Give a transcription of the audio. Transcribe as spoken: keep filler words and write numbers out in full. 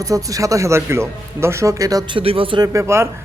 হচ্ছে সাতাশ হাজার কিলো। দর্শক, এটা হচ্ছে দুই বছরের পেপার।